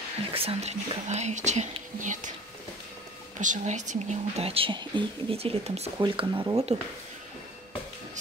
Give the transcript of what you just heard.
Александра Николаевича нет. Пожелайте мне удачи. И видели там сколько народу?